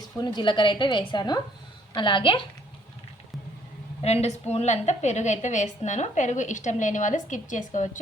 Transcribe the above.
Spoon జీలకర్ర అయితే వేసాను. అలాగే 2 స్పూన్లు అంతా పెరుగు అయితే వేస్తున్నాను. పెరుగు ఇష్టం లేని వాళ్ళు స్కిప్ చేసుకోవచ్చు.